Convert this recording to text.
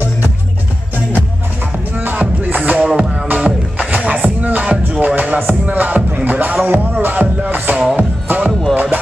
I've been a lot of places all around the way. I seen a lot of joy and I seen a lot of pain, but I don't wanna write a love song for the world.